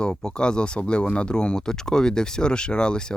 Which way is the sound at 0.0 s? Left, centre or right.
Centre.